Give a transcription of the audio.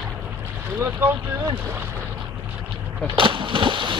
Andere kant in.